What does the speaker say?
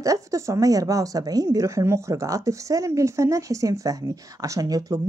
1974 بيروح المخرج عاطف سالم للفنان حسين فهمي عشان يطلب.